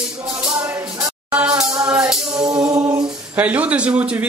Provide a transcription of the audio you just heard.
Хай люди живуть у